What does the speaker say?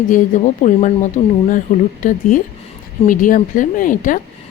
দিয়ে দেবো পরিমাণ মতো নুন আর হলুদটা দিয়ে মিডিয়াম ফ্লেমে এটা।